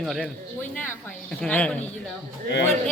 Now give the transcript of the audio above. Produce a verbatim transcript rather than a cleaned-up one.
เอาเด่น อุ้ยหน้าข่อยได้คนนี้อยู่แล้ว เพิ่น